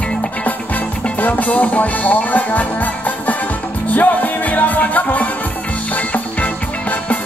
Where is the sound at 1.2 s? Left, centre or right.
Left.